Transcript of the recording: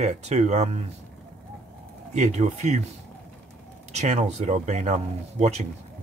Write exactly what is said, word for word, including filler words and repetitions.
Out to um, yeah, to a few channels that I've been um watching.